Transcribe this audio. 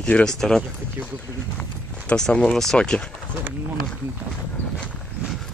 Який ресторан. Я хотів би, блін. Та саме високе. Це монокінотеатр.